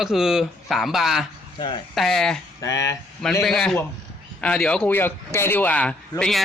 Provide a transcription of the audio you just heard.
ก็คือ3 บาร์ ใช่ แต่ แต่ มันเป็นไง เร่งแล้วบวม เดี๋ยวคุยกับแกดีกว่า เป็นไง